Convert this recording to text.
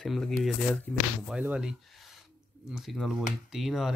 SIM लगी हुई है जैज़ की, मेरे मोबाइल वाली। सिग्नल वही 3 आ।